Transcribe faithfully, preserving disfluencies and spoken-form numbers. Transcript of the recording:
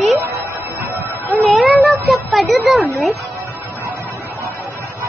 నేలలో ఒకసారి పడుదాం.